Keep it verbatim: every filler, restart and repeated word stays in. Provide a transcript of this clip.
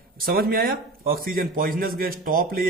समझ में आया? Oxygen poisonous gas, top layer.